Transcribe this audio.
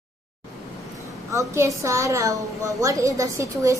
Okay, sir, what is the situation?